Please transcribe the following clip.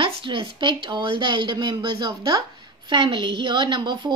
Must respect all the elder members of the family. Here number 4.